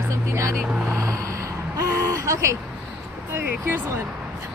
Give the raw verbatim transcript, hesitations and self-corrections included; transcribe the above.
Something naughty. Ah, okay. Okay, here's one.